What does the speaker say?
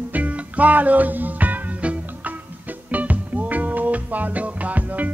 Follow ye. Oh, follow, follow.